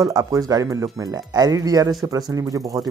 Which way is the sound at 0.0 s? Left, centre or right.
Centre.